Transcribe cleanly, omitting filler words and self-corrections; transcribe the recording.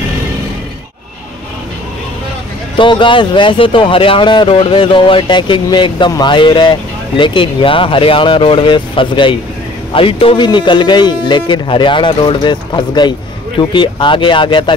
तो गाइस वैसे तो हरियाणा रोडवेज ओवरटेकिंग में एकदम माहिर है, लेकिन यहाँ हरियाणा रोडवेज फंस गई। अल्टो भी निकल गई लेकिन हरियाणा रोडवेज फंस गई, क्योंकि आगे आ गया था।